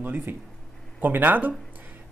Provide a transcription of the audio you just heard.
Oliveira. Combinado?